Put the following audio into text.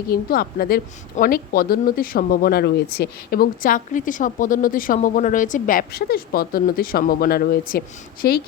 কিন্তু আপনাদের অনেক পদোন্নতির সম্ভাবনা রয়েছে এবং চাকরিতে সব পদোন্নতির সম্ভাবনা রয়েছে, ব্যবসাতে পদোন্নতির সম্ভাবনা রয়েছে। সেই।